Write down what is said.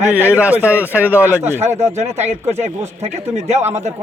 এই রাস্তা ছেড়ে দেওয়া লাগবে। ছেড়ে দেওয়ার জন্য তাগিদ করছে, এই গোছ থেকে তুমি দাও আমাদের।